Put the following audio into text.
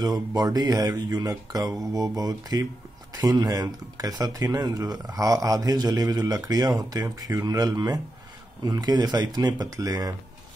जो बॉडी है यूनक का वो बहुत ही थिन है। कैसा थिन है? जो आधे जले हुए जो लकड़ियां होते हैं फ्यूनरल में, उनके जैसा इतने पतले हैं।